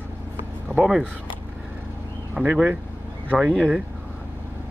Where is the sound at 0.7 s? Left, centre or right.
Centre.